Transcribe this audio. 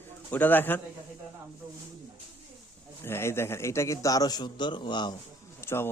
ওটা দেখান। হ্যাঁ, এই দেখেন, এটা কিন্তু আরো সুন্দর। ওয়াও, চমৎকার।